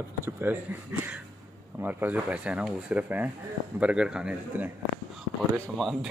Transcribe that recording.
जो पैसे हैं ना वो सिर्फ हैं बर्गर खाने जितने, और ये सामान।